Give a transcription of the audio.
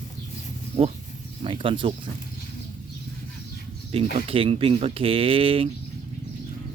โอ้ ไหม้ก่อนสุก ปิ้งปลาเข็ง ปิ้งปลาเข็ง